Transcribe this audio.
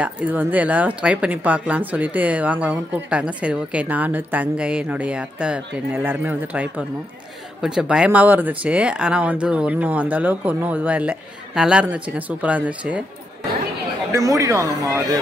இது வந்து எல்லோரும் ட்ரை பண்ணி பார்க்கலான்னு சொல்லிட்டு வாங்க வாங்கன்னு கூப்பிட்டாங்க. சரி ஓகே, நான், தங்கை, என்னுடைய அத்தை பெண் எல்லாருமே வந்து ட்ரை பண்ணோம். கொஞ்சம் பயமாகவும் இருந்துச்சு. ஆனால் வந்து ஒன்றும் அந்த அளவுக்கு ஒன்றும் இதுவாக இல்லை, நல்லா இருந்துச்சுங்க, சூப்பராக இருந்துச்சு. அப்படியே மூடிடுவாங்கம்மா அது.